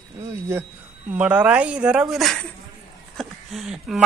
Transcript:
ये मड़ा रहा है इधर अब इधर।